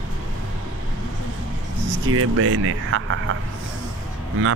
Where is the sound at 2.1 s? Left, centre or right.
Right.